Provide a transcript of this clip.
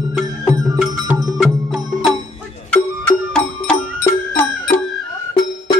(no speech)